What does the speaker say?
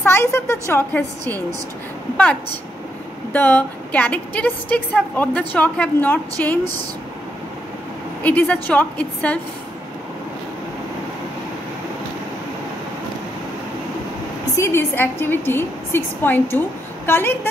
Size of the chalk has changed, but the characteristics of the chalk have not changed. It is a chalk itself. See this activity 6.2. Collect the